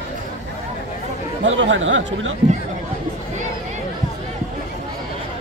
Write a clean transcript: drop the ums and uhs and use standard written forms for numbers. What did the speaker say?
ভালো করে ভাই না, হ্যাঁ ছবি না।